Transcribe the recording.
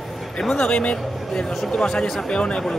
El mundo gamer de los últimos años ha pegado una evolución.